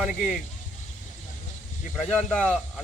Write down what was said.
ఈ ప్రజలంతా.